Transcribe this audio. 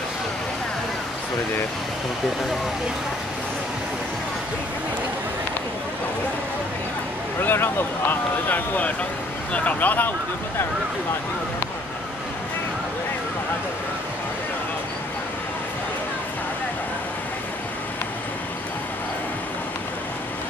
それで、この携帯は。我说该上厕所，我就带过来上，那找不着他，我就说带着他去吧，结果在那儿。